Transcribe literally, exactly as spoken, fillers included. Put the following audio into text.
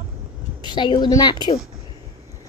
Show you the map too.